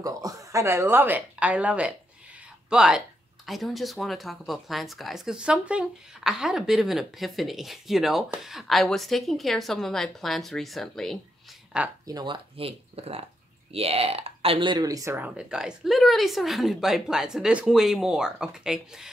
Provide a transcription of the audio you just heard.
And I love it. I love it. But I don't just want to talk about plants, guys, because I had a bit of an epiphany, you know. I was taking care of some of my plants recently. You know what? Hey, look at that. Yeah, I'm literally surrounded, guys. Literally surrounded by plants, and there's way more, okay?